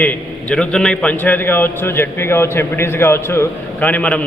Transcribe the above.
జరుగుతున్నాయి. పంచాయతీ కావచ్చు, జడ్పీ కావచ్చు, ఎంపీటీసీ కావచ్చు, కానీ మనం.